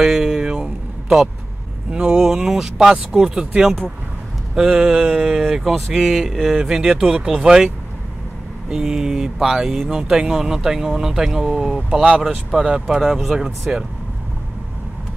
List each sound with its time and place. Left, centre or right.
0.0 s a sound: centre
1.0 s vehicle: centre
1.9 s speech: centre
4.6 s speech: centre
5.5 s speech: centre
6.6 s speech: centre
12.4 s speech: centre